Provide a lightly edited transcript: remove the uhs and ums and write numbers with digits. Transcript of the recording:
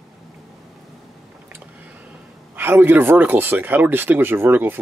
How do we get a vertical sync? How do we distinguish a vertical from